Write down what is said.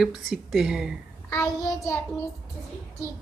सीखते हैं। आइए जापानीज।